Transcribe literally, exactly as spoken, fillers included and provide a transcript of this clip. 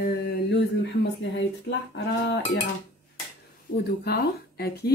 اللوز المحمص اللي هاي تطلع رائعة. ودوكا أكيد.